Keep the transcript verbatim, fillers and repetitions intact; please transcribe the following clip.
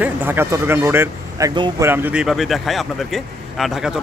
ঢাকা চট্টগ্রাম রোডের একদম উপরে, আমি যদি এইভাবে দেখাই আপনাদেরকে, ঢাকা।